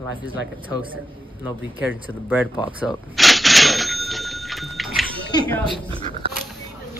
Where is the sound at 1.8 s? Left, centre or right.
Centre.